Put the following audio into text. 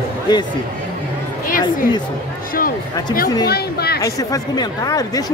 Esse. Esse. Aí, isso. Show. Ativa o sininho. Aí embaixo. Aí você faz comentário, deixa.